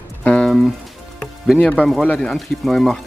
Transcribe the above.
Wenn ihr beim Roller den Antrieb neu macht,